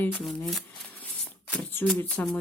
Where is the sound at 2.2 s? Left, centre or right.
Left.